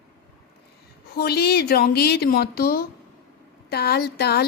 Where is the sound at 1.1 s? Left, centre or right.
Left.